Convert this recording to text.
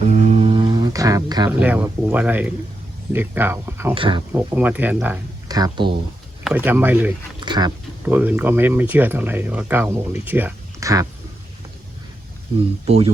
ครับ ครับ ตอนแรกว่าปู่ว่าได้เลข 9 เอา ครับ 6 ก็มาแทนได้ ครับปู่ ก็จำไว้เลย ครับ ตัวอื่นก็ไม่เชื่อเท่าไหร่ ว่า 96 นี่เชื่อ ครับ ปู่อยู่